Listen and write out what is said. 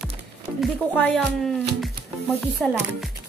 Hindi ko kayang mag-isa lang.